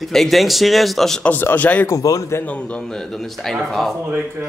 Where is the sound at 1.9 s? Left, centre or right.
Left.